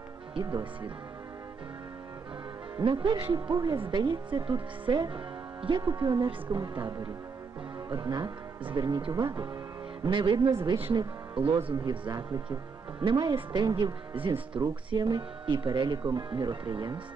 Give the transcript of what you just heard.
і досвід. На перший погляд, здається, тут все як у піонерському таборі. Однак зверніть увагу, не видно звичних лозунгів, закликів, немає стендів з інструкціями і переліком міроприємств.